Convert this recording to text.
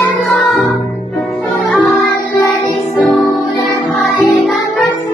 Nå, for alle de store har egen.